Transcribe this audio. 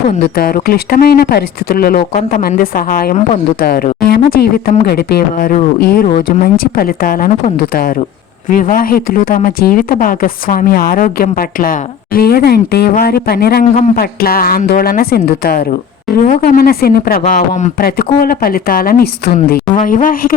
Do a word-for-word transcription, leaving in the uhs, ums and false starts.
పొందుతారు. క్లిష్టమైన పరిస్థితులలో కొంతమంది సహాయం పొందుతారు. ప్రేమ జీవితం గడిపేవారు ఈ రోజు మంచి ఫలితాలను పొందుతారు. వివాహితులు తమ జీవిత భాగస్వామి ఆరోగ్యం పట్ల లేదంటే వారి పని రంగం పట్ల ఆందోళన చెందుతారు. పురోగమన శని ప్రభావం ప్రతికూల ఫలితాలను ఇస్తుంది. వైవాహిక.